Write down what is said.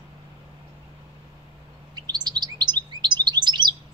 (no speech)